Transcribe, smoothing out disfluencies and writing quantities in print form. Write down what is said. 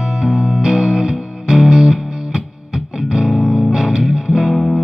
(no speech)